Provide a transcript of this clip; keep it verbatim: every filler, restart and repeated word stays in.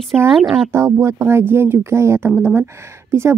Atau buat pengajian juga ya teman-teman. Bisa.